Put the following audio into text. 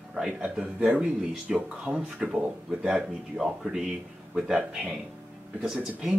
right? At the very least, you're comfortable with that mediocrity, with that pain, because it's a pain.